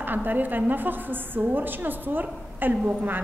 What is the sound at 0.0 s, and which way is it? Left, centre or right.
A woman's voice, right.